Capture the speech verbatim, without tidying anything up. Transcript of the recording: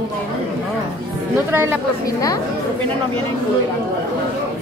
¿No trae la propina? Propina no viene incluida.